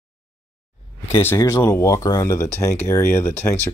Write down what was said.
Okay, so here's a little walk around of the tank area. The tanks are